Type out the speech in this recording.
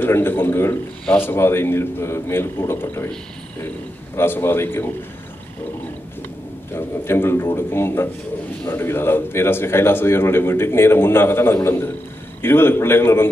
2 குண்டுகள் ராசபாதையின் மேல் போடப்பட்டவை. ராசபாதைக்கும் டெம்பிள் ரோடுக்கும் நடுவில், அதாவது பேராசிரியர் கைலாசபதி அவர்களுடைய வீட்டுக்கு நேரம் முன்னாக தான் அது விழுந்தது. 20 பிள்ளைகள்.